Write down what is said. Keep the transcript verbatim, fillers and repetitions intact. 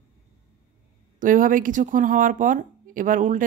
তো এভাবে কিছুক্ষণ হওয়ার পর এবার উল্টে।